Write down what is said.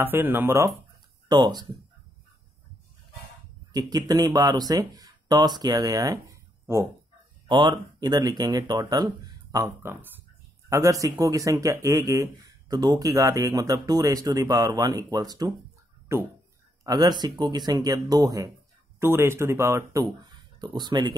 फिर number of toss, कि कितनी बार उसे टॉस किया गया है वो, और इधर लिखेंगे टोटल आउटकम्स। अगर सिक्कों की संख्या 1 है तो 2 की घात 1 मतलब 2 raise to the power 1 equals to 2। अगर सिक्कों की संख्या 2 है, 2 raise to the power 2, तो उसमें लिखेंगे।